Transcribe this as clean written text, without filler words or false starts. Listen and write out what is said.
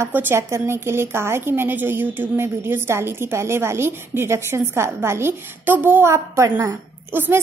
आपको चेक करने के लिए कहा है कि मैंने जो यूट्यूब में वीडियोस डाली थी पहले वाली डिडक्शंस का वाली, तो वो आप पढ़ना, उसमें।